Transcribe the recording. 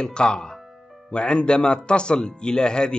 القاعة، وعندما تصل إلى هذه.